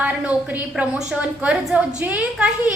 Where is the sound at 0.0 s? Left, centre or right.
Right.